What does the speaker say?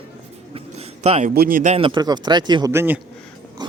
Та, і в будній день, наприклад, в третій годині.